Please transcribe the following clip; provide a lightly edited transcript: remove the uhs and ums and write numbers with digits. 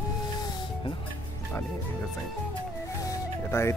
होइन। अनि यो चाहिँ यता।